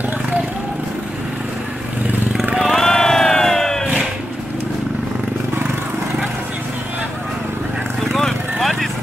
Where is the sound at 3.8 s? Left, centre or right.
Centre.